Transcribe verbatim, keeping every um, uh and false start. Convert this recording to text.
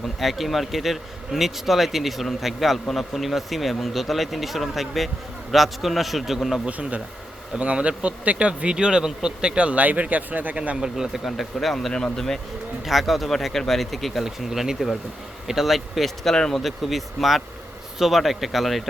এবং একই মার্কেটের নিচতলায় তিনটি শোরুম থাকবে আলপনা, পূর্ণিমা, সিমে, এবং দোতলায় তিনটি শোরুম থাকবে রাজকন্যা, সূর্যকন্যা, বসুন্ধরা। এবং আমাদের প্রত্যেকটা ভিডিওর এবং প্রত্যেকটা লাইভের ক্যাপশনে থাকা নাম্বারগুলোতে কন্ট্যাক্ট করে অনলাইনের মাধ্যমে ঢাকা অথবা ঢাকার বাইরে থেকে কালেকশনগুলো নিতে পারবেন। এটা লাইট পেস্ট কালারের মধ্যে খুবই স্মার্ট সোবাট একটা কালার এটা।